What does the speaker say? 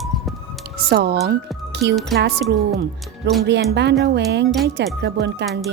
2. Q Classroom โรงเรียนบ้านระแว้งได้จัดกระบวนการเรียน